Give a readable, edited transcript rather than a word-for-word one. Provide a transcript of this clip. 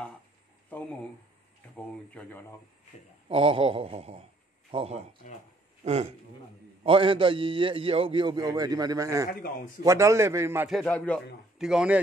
သုံးပုံတပုံကြော်ကြော်လောက်ထည့်တာ အော်ဟောဟောဟောဟောဟောဟောအင်းအော်အင်းတော့ရေရေရေဟုတ်ပြီဟုတ်ပြီဟုတ်ပြီဒီမှာဒီမှာအင်း အဲ့ဒီကောင် water level မှာထည့်ထားပြီးတော့ဒီကောင်နဲ့။